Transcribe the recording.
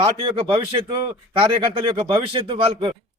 Party యొక్క భవిష్యత్తు, కార్యకర్తల యొక్క భవిష్యత్తు వాళ్ళకు.